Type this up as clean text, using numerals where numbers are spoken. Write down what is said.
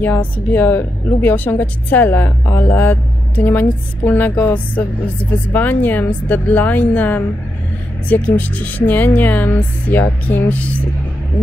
Ja sobie lubię osiągać cele, ale to nie ma nic wspólnego z wyzwaniem, z deadline'em, z jakimś ciśnieniem, z jakimś.